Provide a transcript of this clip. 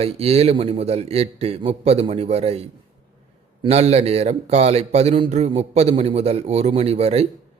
7 மணி முதல் 8:30 மணி வரை. நல்ல நேரம் காலை 11:30 மணி முதல் 1 மணி வரை.